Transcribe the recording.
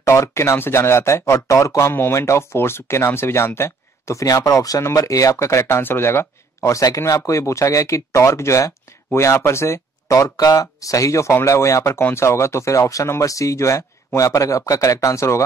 Torque के नाम से जाना जाता है और टॉर्क को हम moment of force के नाम से भी जानते हैं। तो फिर यहाँ पर option number A आपका करेक्ट आंसर हो जाएगा। और सेकंड में आपको ये पूछा गया कि टॉर्क जो है वो यहाँ पर से टॉर्क का सही जो फॉर्मूला है वो यहाँ पर कौन सा होगा, तो फिर option number C जो है वो यहाँ पर आपका करेक्ट आंसर होगा।